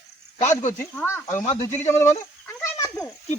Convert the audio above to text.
কাজ করছি? হ্যাঁ। আর মাছ ধরছিলি যে আমাদের বাঁধে? আমি খাই মাছ ধরে। কি?